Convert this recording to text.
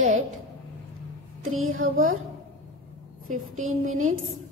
Get 3 hour 15 minutes.